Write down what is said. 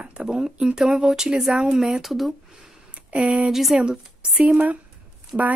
Tá bom? Então, eu vou utilizar um método dizendo cima, baixo.